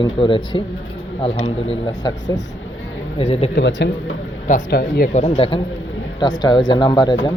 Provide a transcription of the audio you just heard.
করেছি, আলহামদুলিল্লাহ সাকসেস। এই যে দেখতে পাচ্ছেন, টাচটা ইয়ে করেন, দেখেন টাচটা ওই যে নাম্বারে যান।